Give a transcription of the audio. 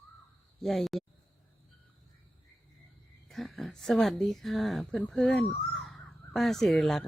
ใหญ่ ค่ะ สวัสดีค่ะเพื่อนๆ ป้าสิริลักษณ์